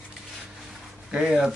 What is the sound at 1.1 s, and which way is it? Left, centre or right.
Speech, centre.